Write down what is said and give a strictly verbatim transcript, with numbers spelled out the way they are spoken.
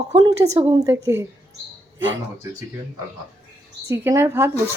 কখন উঠেছো ঘুম থেকে? রান্না হচ্ছে চিকেন আর ভাত। চিকেন আর ভাত বসে।